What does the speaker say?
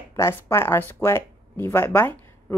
plus pi r squared divided by